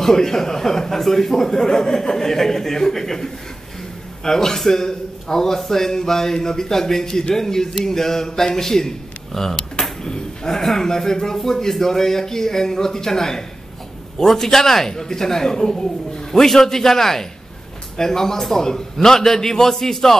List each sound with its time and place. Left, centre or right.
0.0 s speech: centre
10.0 s a sound: left
10.6 s speech: centre